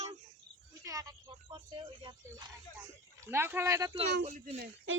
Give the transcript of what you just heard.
না খালা, এটা তো পলিথিনে।